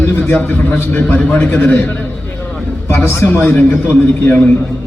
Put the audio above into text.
വിദ്യാർത്ഥി ഫെഡറേഷന്റെ പരിപാടിക്കെതിരെ പരസ്യമായി രംഗത്ത് വന്നിരിക്കുകയാണ്.